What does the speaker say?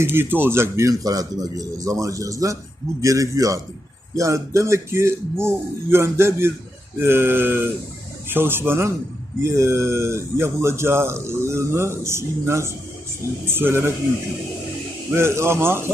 Ehliyeti olacak benim kanaatime göre zaman içerisinde bu gerekiyor artık. Yani demek ki bu yönde bir çalışmanın yapılacağını şimdiden söylemek mümkün. Ve ama.